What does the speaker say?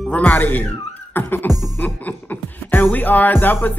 Ramada Inn. And we are the